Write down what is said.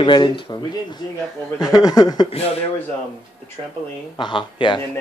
Ran into him. We didn't dig up over there. No, there was the trampoline. Yeah. And then.